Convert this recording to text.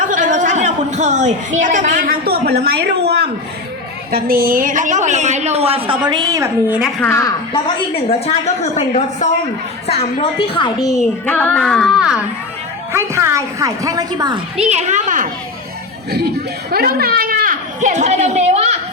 ก็คือเป็นรสชาติที่เราคุ้นเคย มีอะไร ก็จะมี บ้าง ทั้งตัวผลไม้รวม แบบนี้แล้วก็มี ผลไม้รวม ตัวสตรอเบอรี่แบบนี้นะคะ ค่ะ แล้วก็อีกหนึ่งรสชาติก็คือเป็นรสส้มสามรสที่ขายดีในตำนาน ให้ทายขายแท่งละกี่บาท นี่ไง5 บาท ไม่ต้องทายค่ะ เห็นเลยตรงนี้ว่า